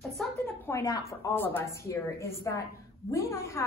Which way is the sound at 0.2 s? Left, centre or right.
Centre.